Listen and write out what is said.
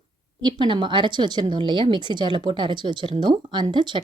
இப்போ நம்ம அரைச்சி வச்சுருந்தோம் இல்லையா, மிக்சி ஜாரில் போட்டு அரைச்சி வச்சுருந்தோம் அந்த.